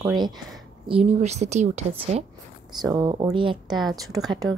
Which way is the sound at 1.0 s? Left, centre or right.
Right.